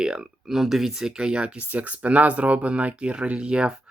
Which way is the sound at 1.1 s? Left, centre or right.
Right.